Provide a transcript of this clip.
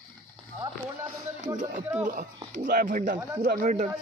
पूरा पूरा पूरा एफर्ट डाल, पूरा एफर्ट डाल।